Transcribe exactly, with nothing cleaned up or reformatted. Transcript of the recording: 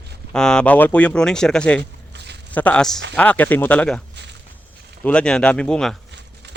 Ah, bawal po yung pruning shear kasi sa taas, aakyatin mo talaga. Tulad niyan, daming bunga.